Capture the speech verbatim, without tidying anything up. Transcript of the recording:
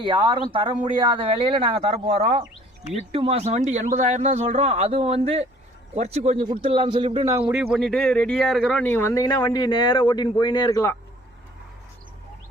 யாரும் தர முடியாத விலையில நாங்கள் தரப்போகிறோம். எட்டு மாதம் வண்டி எண்பதாயிரம் தான் சொல்கிறோம். அதுவும் வந்து குறைச்சி கொஞ்சம் கொடுத்துடலாம்னு சொல்லிவிட்டு நாங்கள் முடிவு பண்ணிவிட்டு ரெடியாக இருக்கிறோம். நீங்கள் வந்தீங்கன்னா வண்டியை நேராக ஓட்டின்னு போயினே இருக்கலாம்.